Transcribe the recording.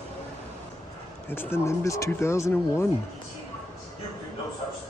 It's the Nimbus 2001.